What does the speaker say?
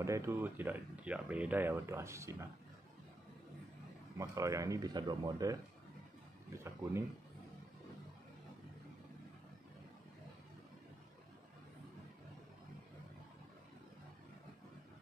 Itu tidak beda ya untuk hasilnya. Cuma kalau yang ini bisa dua mode, bisa kuning.